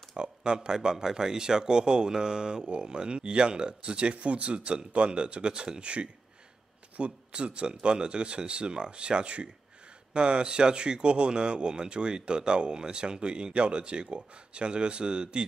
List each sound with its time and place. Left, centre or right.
0.1 s speech: right